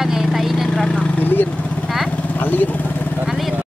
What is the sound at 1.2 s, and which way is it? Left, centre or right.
Speech, left.